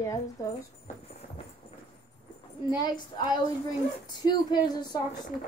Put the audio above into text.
Yeah, those. Next, I always bring two pairs of socks to the